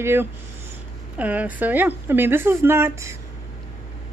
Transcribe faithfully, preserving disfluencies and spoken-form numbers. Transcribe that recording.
Do. Uh, so yeah, I mean, this is not.